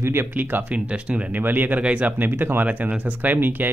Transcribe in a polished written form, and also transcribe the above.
Video आपके लिए काफ़ी इंटरेस्टिंग रहने वाली है। अगर गाइस आपने अभी तक हमारा चैनल सब्सक्राइब नहीं किया है।